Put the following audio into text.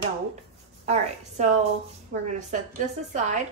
Don't. All right, so we're gonna set this aside.